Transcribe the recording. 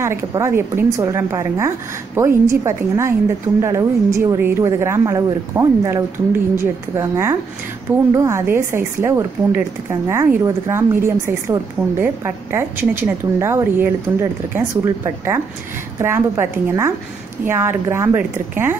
அரைக்க போகிறோம். அது எப்படின்னு சொல்கிறேன் பாருங்கள். இப்போது இஞ்சி பார்த்தீங்கன்னா இந்த துண்டு அளவு இஞ்சி ஒரு 20 கிராம் அளவு இருக்கும். இந்த அளவு துண்டு இஞ்சி எடுத்துக்கோங்க. பூண்டும் அதே சைஸில் ஒரு பூண்டு எடுத்துக்கோங்க. 20 கிராம் மீடியம் சைஸில் ஒரு பூண்டு. பட்டை சின்ன சின்ன துண்டாக ஒரு 7 துண்டு எடுத்திருக்கேன். சுருள் பட்டை. கிராம்பு பார்த்தீங்கன்னா 6 கிராம்பு எடுத்திருக்கேன்.